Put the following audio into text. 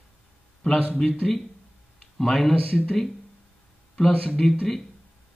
Plus B3 minus C3 plus D3.